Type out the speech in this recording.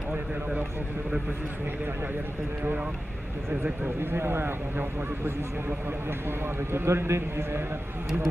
En tête alors qu'en seconde position, Imperial Fighter, casaque rouge et noir. On vient en troisième position, bien plus loin avec Golden Dumaine.